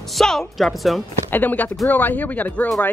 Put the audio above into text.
So, drop it some. And then we got the grill right here. We got a grill right